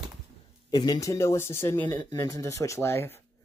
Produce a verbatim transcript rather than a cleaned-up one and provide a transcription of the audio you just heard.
If Nintendo was to send me a Nintendo Switch Live,